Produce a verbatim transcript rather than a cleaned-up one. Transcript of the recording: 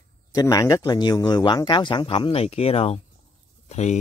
Trên mạng rất là nhiều người quảng cáo sản phẩm này kia đâu. Thì.